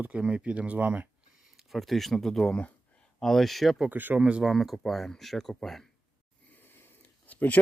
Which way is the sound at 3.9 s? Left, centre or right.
Right.